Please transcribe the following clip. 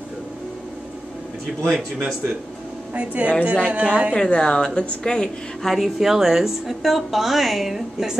If you blinked, you missed it. I did. There's that catheter, though. It looks great. How do you feel, Liz? I feel fine.